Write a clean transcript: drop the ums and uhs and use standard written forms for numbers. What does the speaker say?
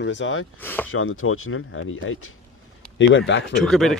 Rizai, shine the torch on him, and he ate. He went back for it. Took a bit of